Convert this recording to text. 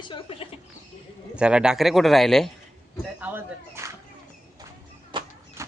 चला, डाकरे कुठे राहिले?